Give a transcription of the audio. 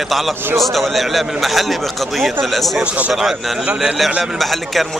يتعلق بمستوى الإعلام المحلي بقضية الأسير خضر عدنان، الإعلام المحلي كان.